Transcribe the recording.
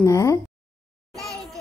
Ne.